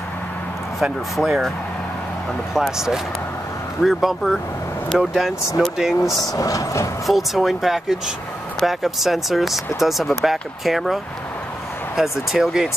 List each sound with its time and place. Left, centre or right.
0.7 s speech: centre
2.5 s speech: centre
5.6 s speech: centre
6.0 s speech: centre
6.3 s speech: left
7.1 s speech: centre
12.0 s speech: centre